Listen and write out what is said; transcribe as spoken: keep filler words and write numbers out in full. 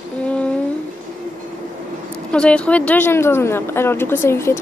Hmm. Vous avez trouvé deux gemmes dans un arbre. Alors du coup, ça lui fait